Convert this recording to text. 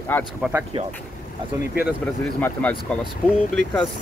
Ah, desculpa, tá aqui, ó. As Olimpíadas Brasileiras de Matemática Escolas Públicas.